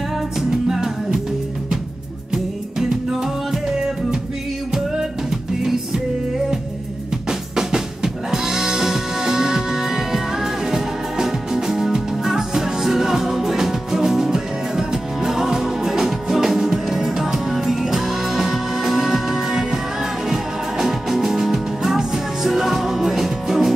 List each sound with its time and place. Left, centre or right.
0.4 s music: centre
2.3 s music: centre
7.2 s drum: centre
20.2 s music: centre